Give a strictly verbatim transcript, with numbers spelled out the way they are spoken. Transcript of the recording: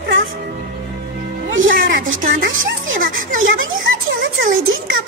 Прав. Я рада, что она счастлива, но я бы не хотела целый день копаться.